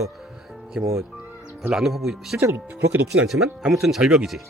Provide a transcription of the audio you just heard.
이렇게 뭐 별로 안 높아 보이, 실제로 그렇게 높진 않지만 아무튼 절벽이지.